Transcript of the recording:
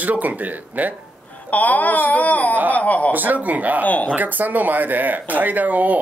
戸君ってね、おしど君がお客さんの前で階段を。